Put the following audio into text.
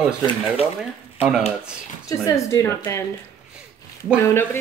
Oh, is there a note on there? Oh no, that's... It just says do not bend. What? No, nobody.